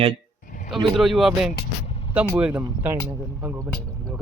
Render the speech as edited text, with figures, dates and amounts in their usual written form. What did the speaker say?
તો મિત્રો, જુઓ, આપણે તંબુ એકદમ તાણી નાખ્યો, ભંગો બનાવી નાખ્યો.